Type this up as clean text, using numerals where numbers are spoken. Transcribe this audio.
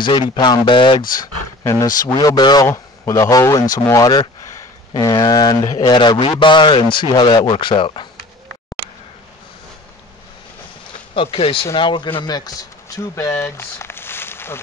80-pound bags and this wheelbarrow with a hoe and some water and add a rebar and see how that works out. Okay, so now we're going to mix 2 bags of